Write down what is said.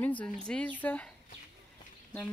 Inzu nziza.